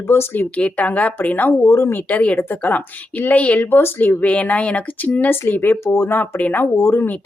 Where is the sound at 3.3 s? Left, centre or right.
Left.